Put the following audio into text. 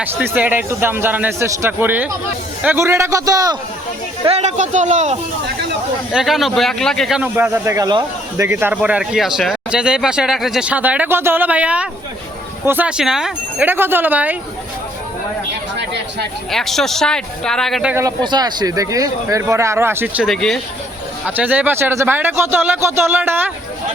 আসতেছে, এটা একটু দাম জানানোর চেষ্টা করি। এ গুরু, এটা কত? এটা কত হলো? 91, 1,91,000 টাকা গেল। দেখি তারপরে আর কি আসে। যে এই পাশে এটা একটা যে সাদা, এটা কত হলো ভাইয়া? 85 না? এটা কত হলো ভাই? 160। তার আগেটা গেল 85। দেখি এরপরে আরো আসিচ্ছে দেখি। আচ্ছা, যে এই পাশে এটা যে ভাই, এটা কত হলো? কত হলো এটা?